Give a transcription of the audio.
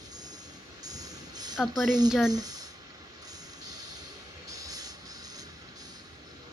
Upper engine.